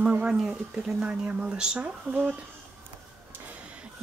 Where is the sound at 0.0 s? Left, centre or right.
Right.